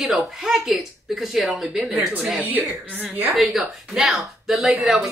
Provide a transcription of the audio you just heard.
Package because she had only been there 2.5 years. Mm-hmm. Yeah. There you go. Now, the lady that was